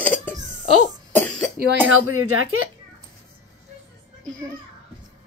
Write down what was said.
Oh, you want your help with your jacket? Mm-hmm.